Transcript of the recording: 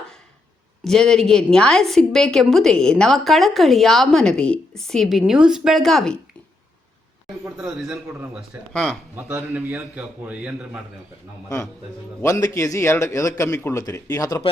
ಜನರಿಗೆ ನ್ಯಾಯ ಸಿಗಬೇಕೆಂಬುದೇ ನಮ್ಮ ಕಳಕಳಿಯ ಮನವಿ. CB news, Belagavi. ಕೊಡ್ತಾರ, ರೀಸನ್ ಕೊಡ್ರಿ ನಮ್ಗೆ ಅಷ್ಟೇ. ಮತ್ತೆ ಅದ್ರ ನಿಮ್ಗೆ ಏನು ಏನ್ರಿ ಮಾಡ್ರಿ ನೀವು, ನಾವು ಮತ್ತೆ 1 ಕೆಜಿ ಎರಡು ಎದಕ್ಕೆ ಕಮ್ಮಿ ಕೊಡ್ಲತ್ತೀರಿ ಈಗ 10 ರೂಪಾಯಿ?